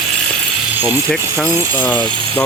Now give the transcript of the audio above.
ผมเช็คทั้ง